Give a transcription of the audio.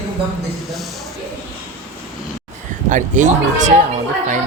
আর এই হচ্ছে আমাদের ফাইনাল।